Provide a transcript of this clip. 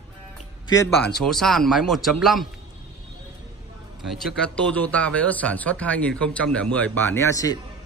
Phiên bản số sàn máy 1.5. Đấy, chiếc Toyota Vios sản xuất 2010 bản E xịn.